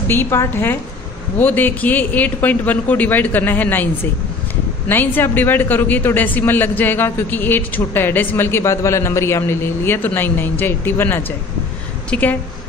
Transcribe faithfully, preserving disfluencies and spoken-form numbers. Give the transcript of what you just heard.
D part है वो देखिए, eight point one को डिवाइड करना है नाइन से। नाइन से आप डिवाइड करोगे तो डेसिमल लग जाएगा क्योंकि एट छोटा है, डेसिमल के बाद वाला नंबर ये हमने ले लिया तो नाइन नाइन जाए एट्टी वन आ जाएगा, ठीक है।